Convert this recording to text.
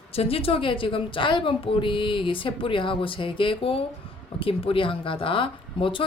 전진촉에 지금 짧은 뿌리 세 뿌리하고 세 개고 긴 뿌리 한 가닥, 모초.